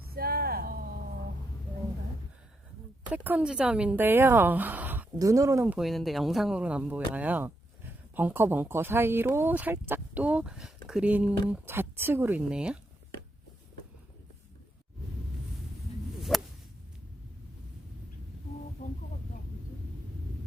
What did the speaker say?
Second 지점인데요. 눈으로는 보이는데 영상으로는 안 보여요. 벙커 벙커 사이로 살짝 또 그린 좌측으로 있네요. 벙커 같다.